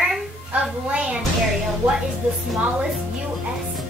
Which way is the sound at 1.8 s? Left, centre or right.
Right.